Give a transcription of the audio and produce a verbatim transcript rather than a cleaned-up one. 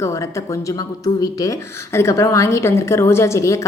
உரத்தை கொஞ்சமாக தூவிட்டு அதுக்கப்புறம் வாங்கிட்டு வந்திருக்க ரோஜா செடியை.